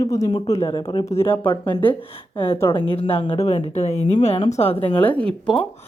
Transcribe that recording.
ബുദ്ധിമുട്ടില്ല അറിയാം. പറയും പുതിയൊരു അപ്പാർട്ട്മെൻറ്റ് തുടങ്ങിയിട്ടുണ്ട്, അങ്ങോട്ട് വേണ്ടിയിട്ട് ഇനിയും വേണം സാധനങ്ങൾ. ഇപ്പോൾ.